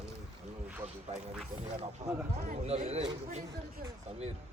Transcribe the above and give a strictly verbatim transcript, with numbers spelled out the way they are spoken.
Sameer.